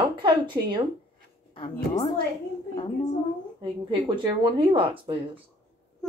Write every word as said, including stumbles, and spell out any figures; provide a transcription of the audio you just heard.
Don't coach him. You just I'm not. let him pick his I'm not. own. He can pick whichever one he likes best.